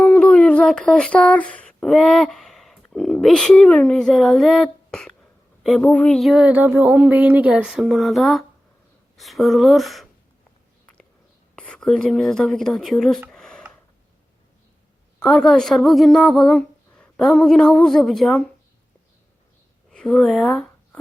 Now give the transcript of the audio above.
Oynuyoruz arkadaşlar ve 5. bölümdeyiz herhalde. Ve bu videoya da bir 10 beğeni gelsin buna da. Süper olur. Difficulty'mizi tabii ki de açıyoruz. Arkadaşlar, bugün ne yapalım? Ben bugün havuz yapacağım. Şuraya.